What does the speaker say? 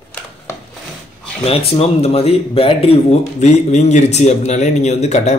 Maximum இந்த மாதிரி battery வீங்கிருச்சு அப்படின்னாலே நீங்கள் வந்து கட்டாயம்.